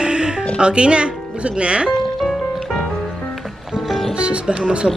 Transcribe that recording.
Okay na. Busog na? Sus, baka masobrahan.